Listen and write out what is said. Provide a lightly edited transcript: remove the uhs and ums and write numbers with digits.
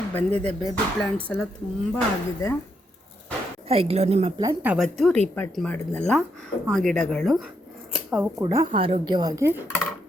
ಬಂದಿದೆ. Baby plants ಎಲ್ಲ ತುಂಬ ಆಗಿದೆ. ಐಗ್ಲೋನಿಮ ಪ್ಲ್ಯಾಂಟ್ ಅವತ್ತು ರೀಪಾಟ್ ಮಾಡಿದ್ನಲ್ಲ ಆ ಗಿಡಗಳು, ಅವು ಕೂಡ ಆರೋಗ್ಯವಾಗಿ.